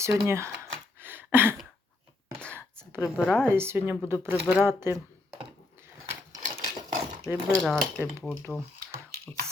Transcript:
Сьогодні це прибираю, і сьогодні буду прибирати. Прибирати буду.